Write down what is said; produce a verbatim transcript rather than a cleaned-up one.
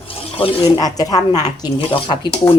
คนอื่นอาจจะทำน่ากินอยู่ดอกค่ะพี่ปุ้น